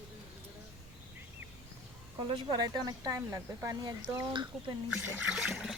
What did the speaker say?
কলস ভরাইতে অনেক টাইম লাগবে, পানি একদম কূপের নিচে।